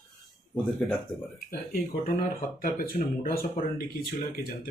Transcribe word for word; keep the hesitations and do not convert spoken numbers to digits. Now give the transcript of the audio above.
ওদেরকে ডাকতে পারে। এই ঘটনার হত্যার পেছনে মোডাস অপারেন্ডি কি ছিল কি জানতে?